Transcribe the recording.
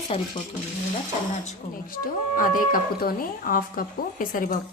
సరిపోతుంది. ఇలా చల్లార్చుకోవాలి. నెక్స్ట్ అదే కప్పుతోని హాఫ్ కప్పు పెసరపప్పు.